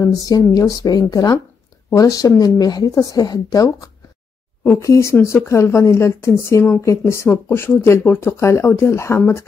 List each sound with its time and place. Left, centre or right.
0.0 s speech: left